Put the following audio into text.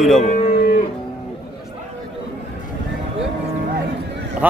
Bu.